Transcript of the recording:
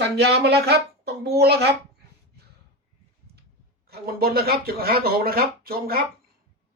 สัญญามาแล้วครับ ต้องบูแล้วครับ ข้างบนบนนะครับ7กับ5กับ6นะครับ ชมครับ